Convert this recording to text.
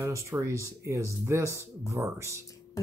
Ministries is this verse.